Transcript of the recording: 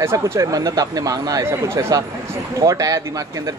ऐसा कुछ मन्नत आपने मांगना, ऐसा कुछ ऐसा थॉट आया दिमाग के अंदर?